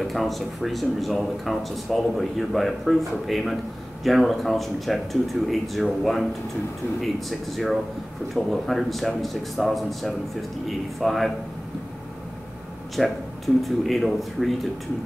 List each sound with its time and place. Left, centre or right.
0.0 s speech: centre
13.0 s speech: centre